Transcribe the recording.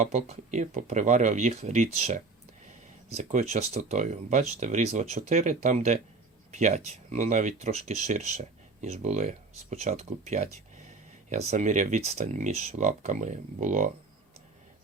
Лапок і поприварював їх рідше. З якою частотою? Бачите, врізло 4, там, де 5, ну навіть трошки ширше, ніж були спочатку 5. Я заміряв відстань між лапками, було.